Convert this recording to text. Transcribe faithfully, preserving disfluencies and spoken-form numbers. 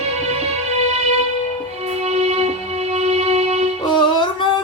Orma.